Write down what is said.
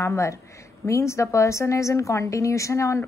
Means the person is in continuation on.